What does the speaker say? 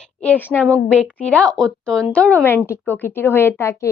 S নামক ব্যক্তিরা অত্যন্ত রোম্যান্টিক প্রকৃতির হয়ে থাকে।